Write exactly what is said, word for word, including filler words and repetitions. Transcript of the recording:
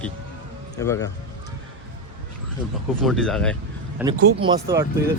हे बघा, खूप मोठी जागा आहे आणि खूप मस्त वाटतो इथे.